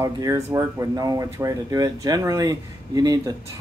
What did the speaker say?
How gears work would know which way to do it. Generally, you need to